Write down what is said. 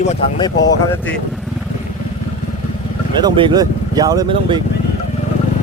ว่าถังไม่พอครับ FC ไม่ต้องเบรกเลย ยาวเลยไม่ต้องเบรก